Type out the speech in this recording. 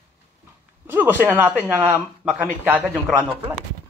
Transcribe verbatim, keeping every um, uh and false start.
Mas gusto na natin na makamit kagad yung crown of life.